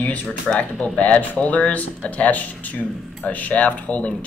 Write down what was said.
Use retractable badge holders attached to a shaft holding.